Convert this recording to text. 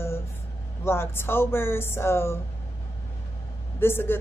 Vlogtober, so this is a good